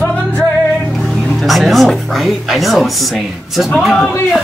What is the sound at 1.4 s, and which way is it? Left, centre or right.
A woman's voice, centre.